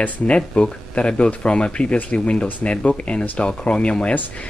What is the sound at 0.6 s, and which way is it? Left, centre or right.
Speech, left.